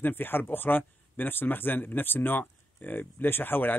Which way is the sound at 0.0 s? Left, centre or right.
Left.